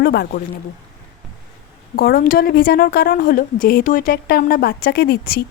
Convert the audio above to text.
বার করে নেব। গরম জলে ভেজানোর কারণ হলো, যেহেতু এটা একটা আমরা বাচ্চাকে দিচ্ছি।